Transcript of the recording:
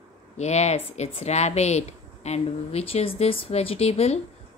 Yes, it's rabbit. And which is this vegetable?